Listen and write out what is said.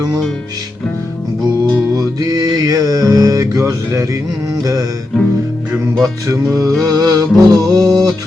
Bu diye gözlerinde gün batımı bulut.